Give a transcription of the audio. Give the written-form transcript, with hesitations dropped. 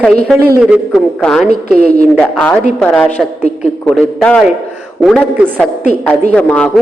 கைகளில் இருக்கும் காணிக்கையை இந்த ஆதிபராசக்திக்கு கொடுத்தால் உனக்கு சக்தி அதிகமாகும்.